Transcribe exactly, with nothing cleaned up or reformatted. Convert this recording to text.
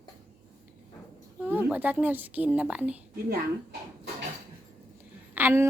โอ้บ่จักแนวสิกินนะบัดนี้ กินหยัง อัน